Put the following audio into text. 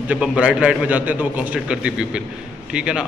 जब हम bright light में जाते हैं तो वो कॉन्स्ट्रिक्ट करती है प्यूपिल, ठीक है ना।